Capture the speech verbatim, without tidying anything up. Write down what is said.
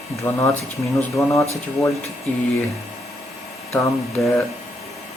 дванадцять, мінус дванадцять вольт, і там, де.